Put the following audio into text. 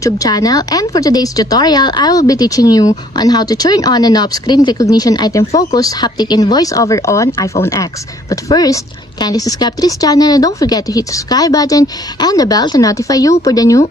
YouTube channel, and for today's tutorial, I will be teaching you on how to turn on and off screen recognition item focus, haptic and voiceover on iPhone X. But first, kindly subscribe to this channel and don't forget to hit the subscribe button and the bell to notify you for the new